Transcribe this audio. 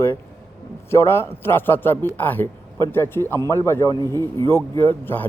आहे, तेवढा त्रासाचा बी आहे, पण त्याची अंमलबजावणी ही योग्य झाली.